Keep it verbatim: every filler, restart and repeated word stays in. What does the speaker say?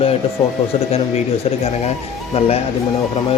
ആയിട്ട് ഫോട്ടോസ് എടുക്കാനും വീഡിയോസ് എടുക്കാനൊക്കെ നല്ല അതിമനോഹരമായ.